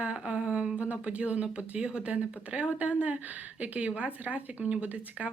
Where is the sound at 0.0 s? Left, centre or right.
Right.